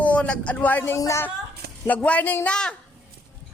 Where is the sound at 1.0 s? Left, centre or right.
Left.